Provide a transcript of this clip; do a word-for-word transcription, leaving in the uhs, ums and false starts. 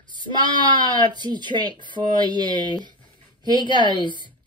Smarty trick for you. Here goes.